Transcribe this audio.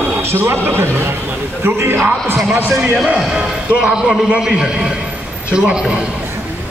शुरुआत तो करिए, क्योंकि आप समाज सेवी है ना, तो आपको अनुभव भी है। शुरुआत करिए।